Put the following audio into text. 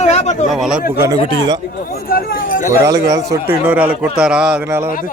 எல்லாம் வளர்ப்பு கண்ணுக்குட்டிங்க தான். ஒரு ஆளுக்கு வேலை சொல்லிட்டு இன்னொரு ஆளுக்கு கொடுத்தாரா, அதனால வந்து.